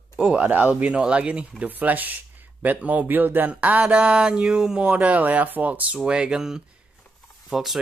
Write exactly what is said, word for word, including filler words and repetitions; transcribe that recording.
Oh, ada albino lagi nih, The Flash, Batmobile, dan ada new model ya, Volkswagen Volkswagen.